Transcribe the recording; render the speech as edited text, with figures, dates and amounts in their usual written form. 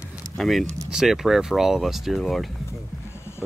I mean, say a prayer for all of us, dear Lord.